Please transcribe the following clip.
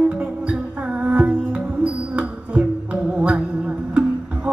เป็นตาย เจ็บป่วย